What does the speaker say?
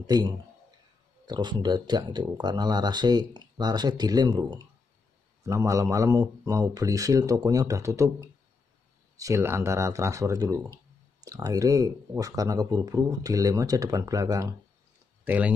Penting. Terus mendadak itu karena larasnya dilem, bro, karena malam-malam mau beli seal, tokonya udah tutup, seal antara transfer itu loh. Akhirnya wes karena keburu-buru dilem aja depan belakang. Teleng.